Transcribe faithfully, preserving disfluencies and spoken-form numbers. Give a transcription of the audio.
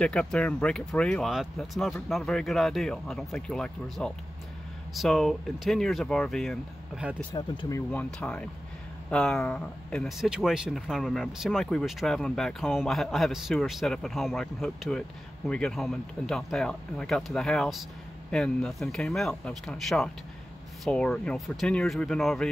Stick up there and break it free, well, I, that's not, not a very good idea. I don't think you'll like the result. So in ten years of RVing, I've had this happen to me one time. Uh, in the situation, I'm trying to remember, it seemed like we was traveling back home. I, ha I have a sewer set up at home where I can hook to it when we get home and, and dump out. And I got to the house and nothing came out. I was kind of shocked. For, you know, for ten years we've been RVing.